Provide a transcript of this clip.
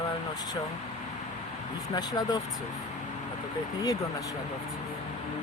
Działalnością ich naśladowców, a konkretnie jego naśladowców.